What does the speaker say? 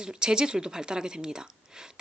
제지술도 발달하게 됩니다.